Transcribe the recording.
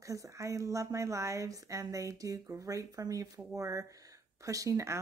Because I love my lives and they do great for me for pushing out.